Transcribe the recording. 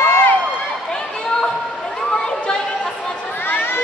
Thank you. Thank you for enjoying it as much as I